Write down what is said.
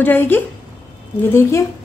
जाएगी। ये देखिए।